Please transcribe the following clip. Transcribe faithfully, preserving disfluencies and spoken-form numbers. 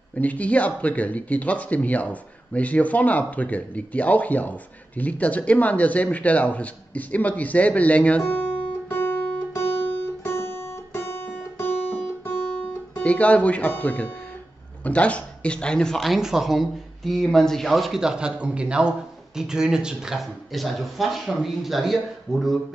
Wenn ich die hier abdrücke, liegt die trotzdem hier auf. Und wenn ich sie hier vorne abdrücke, liegt die auch hier auf. Die liegt also immer an derselben Stelle auf. Es ist immer dieselbe Länge, egal wo ich abdrücke. Und das ist eine Vereinfachung, die man sich ausgedacht hat, um genau die Töne zu treffen. Ist also fast schon wie ein Klavier, wo du